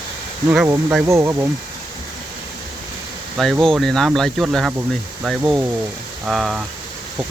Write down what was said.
นู่นครับผมไดโวครับผม ไดโวนี่น้ำไหลจวดเลยครับผมนี่ไดโว